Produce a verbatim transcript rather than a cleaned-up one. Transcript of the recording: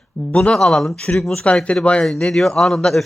Bunu alalım. Çürük muz karakteri bayağı ne diyor? Anında.